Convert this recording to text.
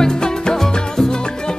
En el corazón.